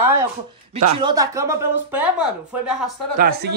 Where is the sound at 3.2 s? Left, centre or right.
Right.